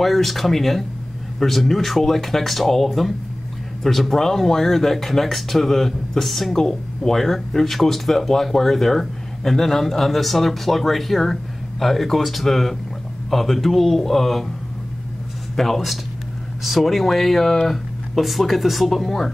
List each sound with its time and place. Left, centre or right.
0.0 s speech: centre
15.5 s speech: centre